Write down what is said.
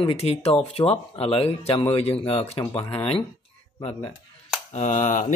វិធីតភ្ជាប់ឥឡូវចាំមើលយើងខ្ញុំបង្ហាញបាទ។